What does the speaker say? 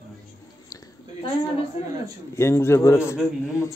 Dayına versene biraz. En güzel börek. Ben yumurta.